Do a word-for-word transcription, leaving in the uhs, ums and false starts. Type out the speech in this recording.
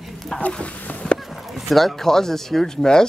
Did I cause this huge mess?